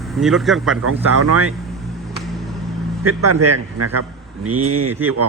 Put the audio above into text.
มีรถเครื่องปั่นของสาวน้อย เพชรบ้านแพงนะครับ นี่ที่ออก